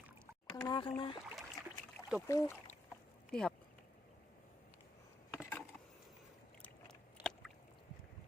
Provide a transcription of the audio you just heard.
ข้างหน้าข้างหน้า ตัวผู้ นี่ครับ